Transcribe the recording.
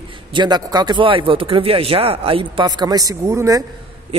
De andar com o carro, que ele falou, ah, Ivan, eu tô querendo viajar, aí pra ficar mais seguro, né?